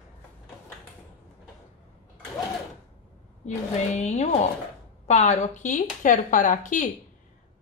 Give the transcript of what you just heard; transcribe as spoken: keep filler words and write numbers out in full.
E venho, ó, paro aqui, quero parar aqui.